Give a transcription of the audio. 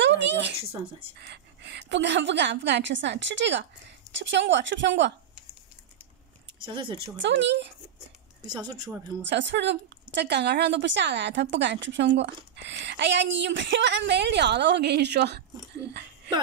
走你。吃蒜蒜去。不敢不敢不敢吃蒜，吃这个，吃苹果，吃苹果。小翠翠吃会。走你。给小翠吃会苹果。小翠都在杆杆上都不下来，她不敢吃苹果。哎呀，你没完没了了，我跟你说。